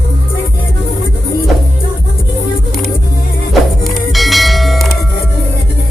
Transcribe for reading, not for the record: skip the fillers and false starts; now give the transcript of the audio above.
ไม่ได้ลงทันทีก็ต้องมียังแพ้